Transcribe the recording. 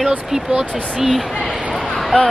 People to see.